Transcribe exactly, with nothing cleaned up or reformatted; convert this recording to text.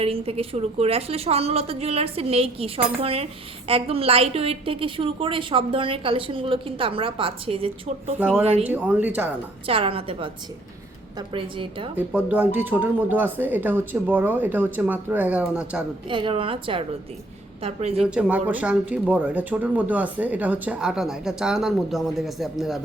Ring থেকে শুরু করে আসলে স্বর্ণলতা জুয়েলার্সে নেই কি, সব ধরনের একদম লাইট ওয়েট থেকে শুরু করে সব ধরনের কালেকশনগুলো কিন্তু আমরা পাচ্ছি। এই যে ছোট্ট ফ্লাওয়ার আংটি অনলি চার আনা, চার আনাতে পাচ্ছি। তারপরে যে এটা, এই পদ্ম আংটি ছোটোর মধ্যে আছে, এটা হচ্ছে বড়, এটা হচ্ছে মাত্র এগারো আনা চার রতি। এগারো আনা চার রতি। তারপরে এটা হচ্ছে মাকড়সা আংটি বড়, এটা ছোটোর মধ্যে আছে, এটা হচ্ছে আট আনা, এটা চার আনার মধ্যে আমাদের কাছে আপনারা।